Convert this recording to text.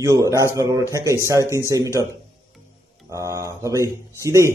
यो राजमार्गबाट ठ्याक्कै 350 मिटर तपाईँ सिधै।